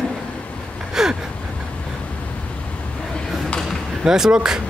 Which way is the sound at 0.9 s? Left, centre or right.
Centre.